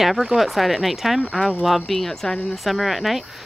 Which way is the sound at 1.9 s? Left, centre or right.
Centre.